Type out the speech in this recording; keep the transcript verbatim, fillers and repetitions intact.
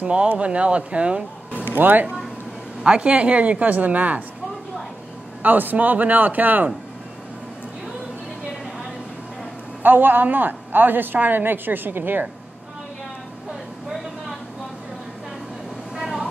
Small vanilla cone. What? I can't hear you because of the mask. What would you like? Oh, small vanilla cone. You need to get an attitude check. Oh, well, I'm not. I was just trying to make sure she could hear. Oh, yeah, because wearing a mask blocks your other senses. Is that all?